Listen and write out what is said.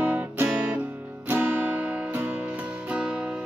(no speech)